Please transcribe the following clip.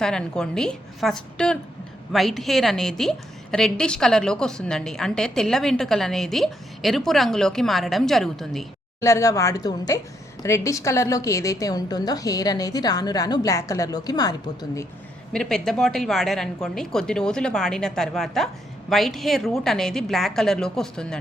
అనుకోండి, first white hair అనేది reddish కలర్లోకి వస్తుందండి. అంటే తెల్ల వెంట్రుకలు అనేది ఎరుపు రంగులోకి మారడం జరుగుతుంది. రెగ్యులర్గా వాడుతూ ఉంటే రెడ్డిష్ కలర్లోకి ఏదైతే ఉంటుందో హెయిర్ అనేది రాను రాను బ్లాక్ కలర్లోకి మారిపోతుంది. మీరు పెద్ద బాటిల్ వాడారనుకోండి, కొద్ది రోజులు వాడిన తర్వాత white hair route అనేది బ్లాక్ కలర్లోకి వస్తుందండి.